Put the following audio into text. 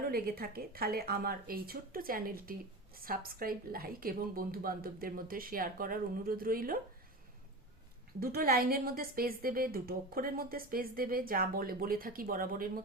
লেগে থাকে তাহলে আমার এই ছোট্ট চ্যানেলটি সাবস্ক্রাইব, লাইক এবং বন্ধু বান্ধবদের মধ্যে শেয়ার করার অনুরোধ রইল। দুটো লাইনের মধ্যে স্পেস দেবে, দুটো অক্ষরের মধ্যে স্পেস দেবে, যা বলে বলে থাকি বরাবরের মতো।